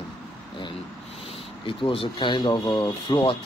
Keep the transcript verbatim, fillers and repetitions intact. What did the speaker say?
And it was a kind of a float.